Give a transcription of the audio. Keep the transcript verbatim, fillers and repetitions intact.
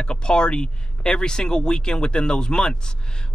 A party every single weekend within those months.